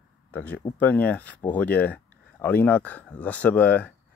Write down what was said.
Takže úplně v pohodě, ale jinak za sebe.